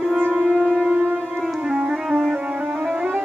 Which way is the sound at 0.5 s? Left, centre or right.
Right.